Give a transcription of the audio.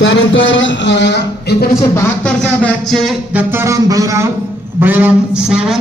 त्यानंतर 1972च्या बॅचचे दत्ताराम बळीराम सावंत.